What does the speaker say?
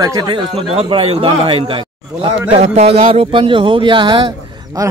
रखे थे, उसमें बहुत बड़ा योगदान रहा है इनका। पौधारोपण जो हो गया है और।